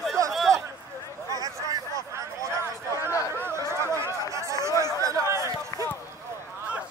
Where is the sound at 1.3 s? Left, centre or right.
Right.